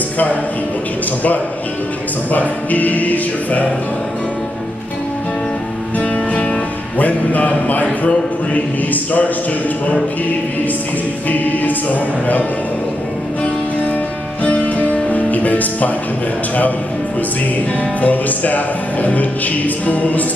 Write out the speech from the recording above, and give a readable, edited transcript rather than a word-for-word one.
Cut, he will kick some butt, he will kick some butt, he's your fellow. When the micro preemie starts to throw PVCs, he's so mellow. He makes fine Italian cuisine for the staff and the cheese booths.